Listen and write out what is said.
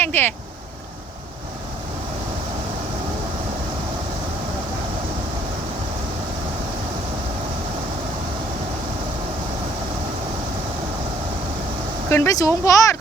งแท้ ขึ้นไปสูงโพด.